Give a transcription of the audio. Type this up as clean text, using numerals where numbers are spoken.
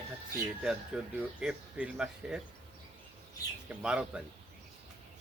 দেখাচ্ছি, এটা যদিও এপ্রিল মাসের আজকে 12 তারিখ।